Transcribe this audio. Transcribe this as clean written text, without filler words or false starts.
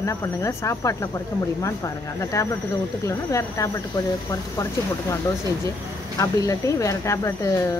என்ன பண்ணுங்கள், சாப்பாட்டில் குறைக்க முடியுமான்னு பாருங்கள். அந்த டேப்லெட் இதை ஒத்துக்கலைன்னா வேறு டேப்லெட்டு கொஞ்சம் குறைச்சி போட்டுக்கலாம் டோசேஜ். அப்படி இல்லாட்டி வேறு டேப்லெட்டு.